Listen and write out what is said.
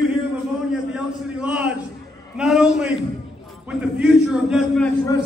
Here in Livonia at the Elk City Lodge, not only with the future of Deathmatch Wrestling.